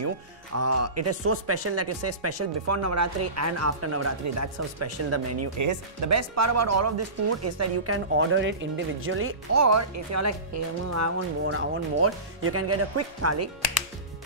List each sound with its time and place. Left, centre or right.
0.6 s speech: right
9.6 s speech: right
11.5 s speech: right